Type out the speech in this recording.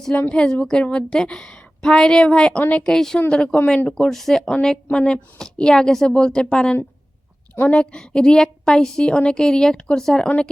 ফেসবুকের মধ্যে। ভাই রে ভাই, অনেকেই সুন্দর কমেন্ট করছে, অনেক মানে ইয়া গেছে বলতে পারেন, অনেক রিয়্যাক্ট পাইছি, অনেকেই রিয়্যাক্ট করছে আর অনেকে।